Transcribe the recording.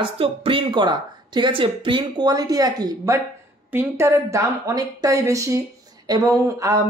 তো প্রিন্ট করা, ঠিক আছে, প্রিন্ট কোয়ালিটি একই, বাট প্রিন্টারের দাম অনেকটাই বেশি এবং।